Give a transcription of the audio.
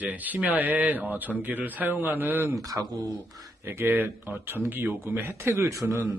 이제 심야에 전기를 사용하는 가구에게 전기 요금의 혜택을 주는.